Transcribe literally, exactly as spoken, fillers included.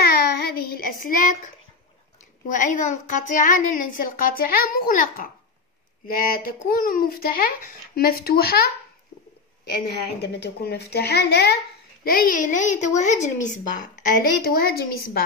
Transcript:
هذه الأسلاك وأيضا القاطعة، لا ننسى القاطعة مغلقة، لا تكون مفتاحة مفتوحة، لأنها عندما تكون مفتوحة لا لا لا يتوهج المصباح، لا يتوهج المصباح.